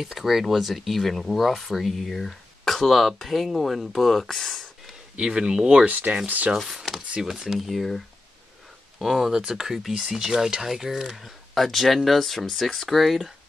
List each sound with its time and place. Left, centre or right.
0.0 s speech: centre
5.1 s speech: centre
5.9 s speech: right
6.5 s speech: centre
9.0 s speech: centre